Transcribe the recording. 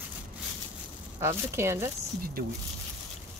of the canvas. You do it.